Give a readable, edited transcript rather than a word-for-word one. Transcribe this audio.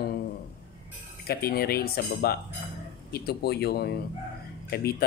Picatinny rail sa baba. Ito po yung kabitan.